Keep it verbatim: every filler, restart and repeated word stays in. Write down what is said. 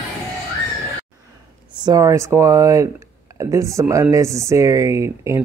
Sorry, squad. This is some unnecessary.